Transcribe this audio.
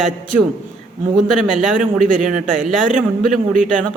അച്ചും മുകുന്ദനും എല്ലാവരും കൂടി വരികയാണ് കേട്ടോ. എല്ലാവരുടെ മുൻപിലും കൂടിയിട്ടാണ്.